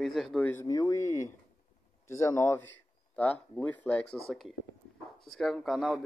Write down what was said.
Fazer 2019, tá? Blue Flex essa aqui. Se inscreve no canal,